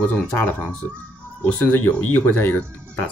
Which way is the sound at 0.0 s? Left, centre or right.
Left.